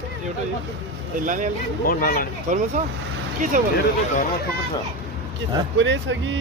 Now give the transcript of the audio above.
एउटा यो लाने अलिकति? म नलाने। घरमा छ? के छ भन्नु? मेरो चाहिँ घरमा थुप्रो छ। के छ? कोरिया छ कि?